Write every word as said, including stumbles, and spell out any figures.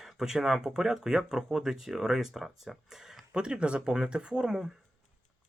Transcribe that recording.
Починаємо по порядку, як проходить реєстрація. Потрібно заповнити форму.